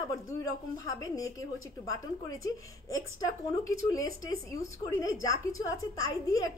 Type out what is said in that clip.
আবার দুই রকম ভাবে নেকে হচ্ছে একটু বাটন করেছি। এক্সট্রা কোনো কিছু লেস টেস ইউজ করি নাই, যা কিছু আছে তাই দিয়ে।